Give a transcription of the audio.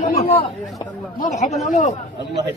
الله مرحبا. الو. الله.